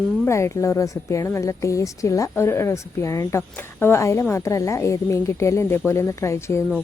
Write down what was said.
സിമ്പിളായിട്ടുള്ള ഒരു റെസിപ്പിയാണ്, നല്ല ടേസ്റ്റിയുള്ള ഒരു റെസിപ്പിയാണ് കേട്ടോ. അപ്പോൾ അയല മാത്രമല്ല, ഏത് മീൻ കിട്ടിയാലും ഇതേപോലെ ഒന്ന് ട്രൈ ചെയ്ത് നോക്കൂ.